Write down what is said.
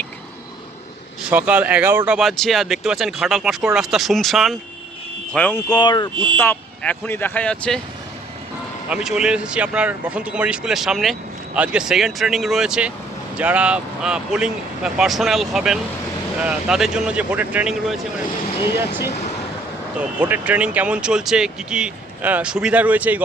সকাল 11টা বাজছে আর দেখতে পাচ্ছেন ঘাটাল পাঁশকুড়া রাস্তা শুনশান, ভয়ঙ্কর উত্তাপ এখনই দেখা যাচ্ছে। আমি চলে এসেছি আপনার বসন্ত কুমারী স্কুলের সামনে। আজকে সেকেন্ড ট্রেনিং রয়েছে, যারা পোলিং পার্সোনাল হবেন তাদের জন্য যে ভোটের ট্রেনিং রয়েছে, মানে নিয়ে যাচ্ছি। তো ভোটের ট্রেনিং কেমন চলছে, কি কি সুবিধা রয়েছে এই।